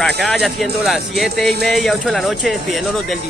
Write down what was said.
Acá ya siendo las 7:30, 8 de la noche, despidiéndonos del